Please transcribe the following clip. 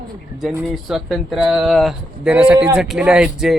ज्यांनी स्वातंत्र्य देण्यासाठी झटलेले आहेत जे.